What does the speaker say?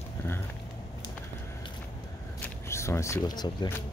Just want to see what's up there.